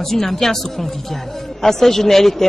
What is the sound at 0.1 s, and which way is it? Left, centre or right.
A woman's voice, centre.